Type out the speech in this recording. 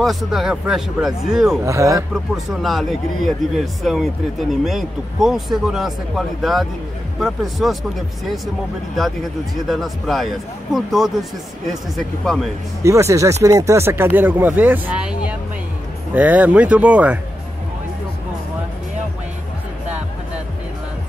Propósito da Refresh Brasil é proporcionar alegria, diversão e entretenimento com segurança e qualidade para pessoas com deficiência e mobilidade reduzida nas praias, com todos esses equipamentos. E você já experimentou essa cadeira alguma vez? Já amei. É, muito boa. Muito boa, realmente dá para ter.